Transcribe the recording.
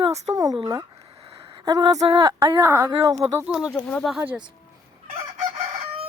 Hasta mı olur la? Ha biraz daha ayağı ağrıyor, o da olacak, ona bakacağız.